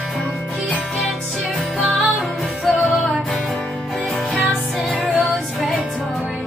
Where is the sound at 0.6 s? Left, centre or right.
Centre.